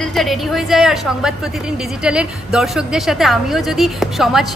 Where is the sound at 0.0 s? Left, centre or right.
Centre.